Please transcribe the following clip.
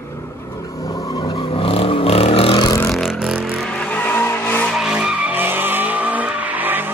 (no speech)